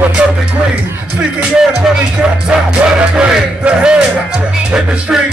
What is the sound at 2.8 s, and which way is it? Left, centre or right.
Music, centre.